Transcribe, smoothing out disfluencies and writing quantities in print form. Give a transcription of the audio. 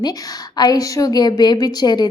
ಐಶುಗೆ baby chair.